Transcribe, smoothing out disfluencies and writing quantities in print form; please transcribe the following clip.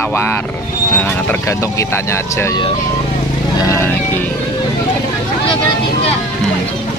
Tawar. Nah, tergantung kitanya aja ya. Nah, iki.